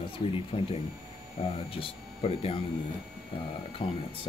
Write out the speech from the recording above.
3D printing, just put it down in the comments.